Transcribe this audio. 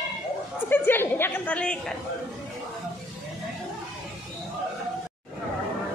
Diyan niya katalikod.